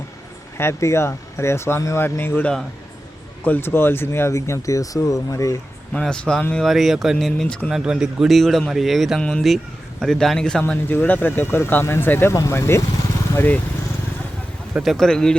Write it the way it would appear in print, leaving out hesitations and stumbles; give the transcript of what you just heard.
హ్యాపీగా మరి ఆ స్వామివారిని కూడా కొలుచుకోవాల్సిందిగా విజ్ఞప్తి చేస్తూ, మరి మన స్వామివారి యొక్క నిర్మించుకున్నటువంటి గుడి కూడా మరి ఏ విధంగా ఉంది, మరి దానికి సంబంధించి కూడా ప్రతి ఒక్కరు కామెంట్స్ అయితే పంపండి. మరి ప్రతి ఒక్కరు వీడియో.